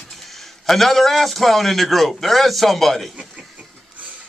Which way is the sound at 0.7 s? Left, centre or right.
Centre.